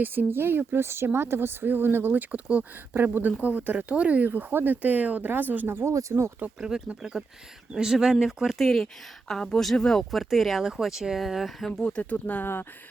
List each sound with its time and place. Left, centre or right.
0.0 s speech: right
2.3 s speech: right
5.6 s speech: right
5.9 s speech: right
6.6 s speech: centre
8.6 s speech: centre
11.8 s speech: left